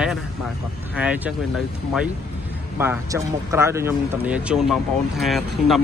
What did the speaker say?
ណាបាទគាត់ថែអញ្ចឹងវានៅថ្មីបាទអញ្ចឹងមុខក្រោយដូចខ្ញុំធានាជូនបងប្អូនថាធ្នឹម។